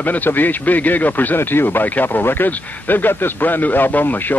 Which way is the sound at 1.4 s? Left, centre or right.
Left.